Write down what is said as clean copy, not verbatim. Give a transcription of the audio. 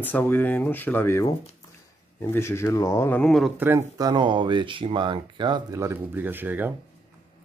Pensavo che non ce l'avevo, invece ce l'ho. La numero 39 ci manca, della Repubblica Ceca.